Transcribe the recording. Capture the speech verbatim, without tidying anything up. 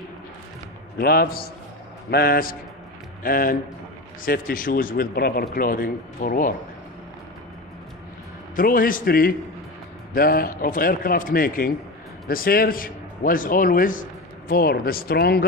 Gloves, mask, and safety shoes with proper clothing for work. Through history the, of aircraft making, the search was always for the stronger.